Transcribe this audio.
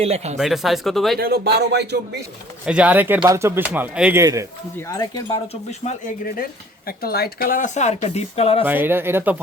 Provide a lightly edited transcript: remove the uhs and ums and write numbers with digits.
লেখা আছে। ভাই, এটা সাইজ কত ভাই? এটা হলো 12 বাই 24। এই যে আরেকের 12-24 মাল এই গ্রেডের। জি, আরেকের 12-24 মাল এ গ্রেডের। একটা লাইট কালার আছে আর একটা ডিপ কালার আছে। ভাই, এটা তো।